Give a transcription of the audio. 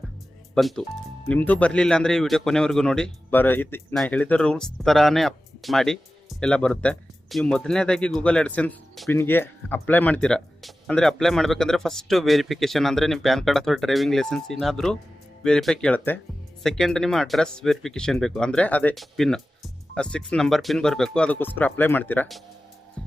ಬಂತು. ನಿಮ್ಮದು ಬರಲಿಲ್ಲ ಅಂದರೆ ಈ ವಿಡಿಯೋ ಕೊನೆವರೆಗೂ ನೋಡಿ. ಇದು ನಾ ಹೇಳಿದ ರೂಲ್ಸ್ ಥರನೇ ಮಾಡಿ, ಎಲ್ಲ ಬರುತ್ತೆ. ನೀವು ಮೊದಲನೇದಾಗಿ ಗೂಗಲ್ ಆ್ಯಡ್ಸೆನ್ಸ್ ಪಿನ್ಗೆ ಅಪ್ಲೈ ಮಾಡ್ತೀರಾ ಅಂದರೆ, ಅಪ್ಲೈ ಮಾಡಬೇಕಂದ್ರೆ ಫಸ್ಟು ವೆರಿಫಿಕೇಷನ್, ಅಂದರೆ ನಿಮ್ಮ ಪ್ಯಾನ್ ಕಾರ್ಡ್ ಅಥವಾ ಡ್ರೈವಿಂಗ್ ಲೈಸೆನ್ಸ್ ಏನಾದರೂ ವೆರಿಫೈ ಕೇಳುತ್ತೆ. ಸೆಕೆಂಡ್, ನಿಮ್ಮ ಅಡ್ರೆಸ್ ವೆರಿಫಿಕೇಷನ್ ಬೇಕು. ಅಂದರೆ ಅದೇ pin, 6 number pin ಬರಬೇಕು. ಅದಕ್ಕೋಸ್ಕರ ಅಪ್ಲೈ ಮಾಡ್ತೀರಾ.